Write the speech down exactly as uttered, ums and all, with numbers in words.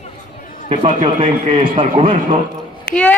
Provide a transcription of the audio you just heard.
Este patio ten que estar cuberto.